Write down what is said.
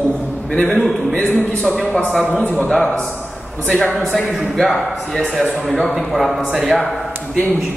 Benevenuto, mesmo que só tenham passado 11 rodadas, você já consegue julgar se essa é a sua melhor temporada na Série A em termos de